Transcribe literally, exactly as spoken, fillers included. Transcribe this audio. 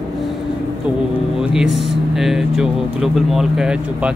तो इस जो ग्लोबल मॉल का है, जो बाकी।